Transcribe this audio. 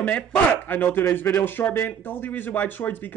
Man, fuck! I know today's video is short, man. The only reason why it's short is because